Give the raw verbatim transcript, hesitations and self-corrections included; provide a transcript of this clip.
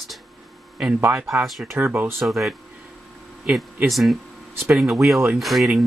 And bypass your turbo so that it isn't spinning the wheel and creating